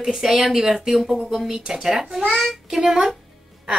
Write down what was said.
Que se hayan divertido un poco con mi cháchara. Mamá. ¿Qué, mi amor?